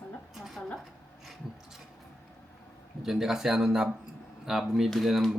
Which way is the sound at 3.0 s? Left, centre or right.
Centre.